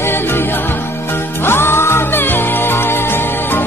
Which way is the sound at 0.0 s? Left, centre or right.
Left.